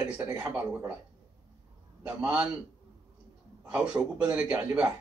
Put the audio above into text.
Dhista dhagaxan baa lagu xidhay. Dhammaan hawsha ugu badana Gacanlibaax.